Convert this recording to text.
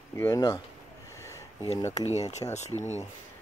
जो है ना ये नकली है, अच्छा असली नहीं है।